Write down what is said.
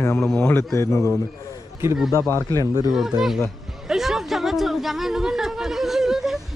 നമ്മൾ മുകളിലെത്തായിരുന്നു തോന്നുന്നു. ബുദ്ധ പാർക്കിൽ 80 രൂപ കൊടുത്തായിരുന്നു.